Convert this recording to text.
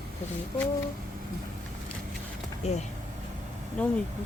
그리고 예, 너무 이쁘.